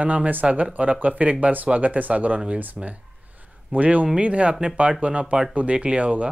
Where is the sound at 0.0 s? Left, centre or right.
Right.